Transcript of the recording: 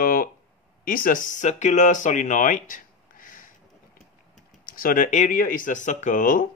it's a circular solenoid. So the area is a circle.